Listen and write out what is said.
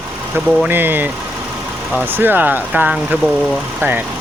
เทอร์โบนี่เสื้อกลางเทอร์โบแตก